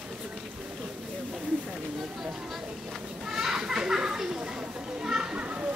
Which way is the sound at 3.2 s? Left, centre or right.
Centre.